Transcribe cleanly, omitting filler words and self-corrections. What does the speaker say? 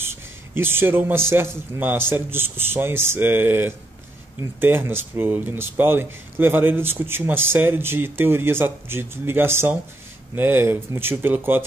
Isso gerou uma série de discussões internas para o Linus Pauling, que levaram ele a discutir uma série de teorias de ligação, né, motivo pelo qual